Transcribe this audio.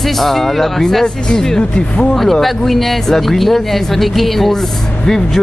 C'est sûr, Ah, la Guinness is beautiful. On dit pas Guinness, on dit la Guinness is Guinness, on dit beautiful. Guinness. Vive.